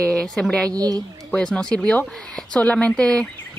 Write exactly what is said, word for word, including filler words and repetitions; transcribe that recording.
Sembré allí pues no sirvió. Solamente